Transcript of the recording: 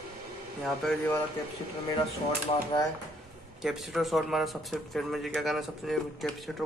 यहाँ पे ये वाला कैपेसिटर मेरा शॉर्ट मार रहा है, कैपेसिटर शॉर्ट मारा सबसे। फिर मुझे क्या करना है, सबसे कैपेसिटर।